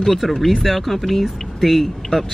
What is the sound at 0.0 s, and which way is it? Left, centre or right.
Speech, centre.